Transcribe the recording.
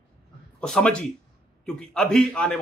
और समझिए, क्योंकि अभी आने।